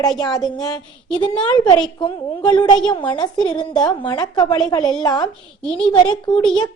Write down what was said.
கிடையாதுங்க. இது நாள் வரைக்கும் உங்களுடைய மனசில் இருந்த மனக்கவலைகள் எல்லாம் இனி வரக்கூடிய